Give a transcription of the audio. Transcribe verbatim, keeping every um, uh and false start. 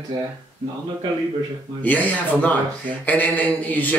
Uh, een ander kaliber, zeg maar. Ja, ja, vandaar. En, en, en je zegt.